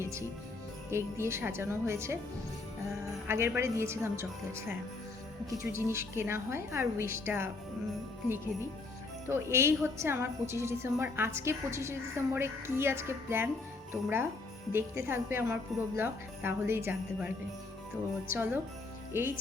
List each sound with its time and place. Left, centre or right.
0.0 s a woman's voice: centre
3.2 s a woman's voice: centre
5.7 s a woman's voice: centre
9.3 s a woman's voice: centre
18.3 s a woman's voice: centre